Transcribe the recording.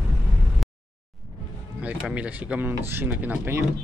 Aí, família, chegamos no destino aqui na Penha.